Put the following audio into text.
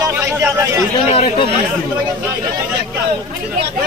এখানে আরেকটা ব্রিজ দিব।